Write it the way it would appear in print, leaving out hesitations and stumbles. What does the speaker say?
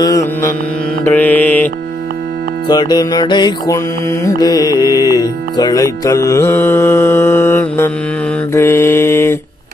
நன்றே. கடுநடை கொண்டு களைத்தல் நன்றே.